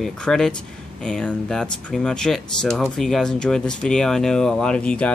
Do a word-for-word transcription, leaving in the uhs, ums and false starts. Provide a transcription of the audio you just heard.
Credit, and that's pretty much it. So hopefully you guys enjoyed this video. I know a lot of you guys